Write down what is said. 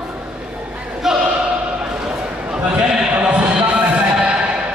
Thực hiện.